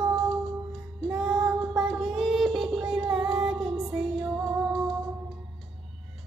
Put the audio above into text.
Ng pag-ibig ko'y laging sa'yo.